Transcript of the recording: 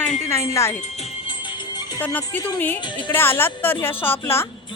99ला आहेत. तर नक्की तुम्ही इकडे आलात तर ह्या शॉपला.